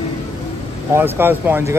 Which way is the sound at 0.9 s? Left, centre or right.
Centre.